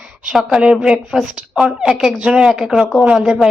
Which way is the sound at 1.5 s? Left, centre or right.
Centre.